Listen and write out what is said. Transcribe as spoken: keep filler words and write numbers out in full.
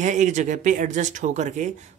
यह एक जगह पे एडजस्ट होकर के।